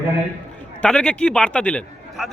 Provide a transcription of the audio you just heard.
তাদেরকে কি বার্তা দিলেন?